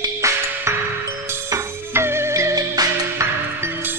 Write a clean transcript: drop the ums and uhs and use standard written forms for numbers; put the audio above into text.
(no speech)